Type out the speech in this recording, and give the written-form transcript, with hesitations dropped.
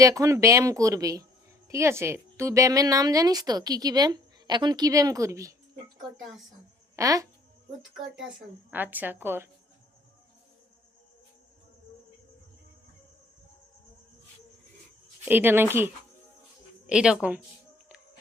এখন ব্যায়াম করবে, ঠিক আছে? তুই ব্যায়ামের নাম জানিস তো? কি কি ব্যায়াম? এখন কি ব্যায়াম করবি? উৎকটাসন। হ্যাঁ, উৎকটাসন। আচ্ছা কর। এইটা নাকি এইরকম?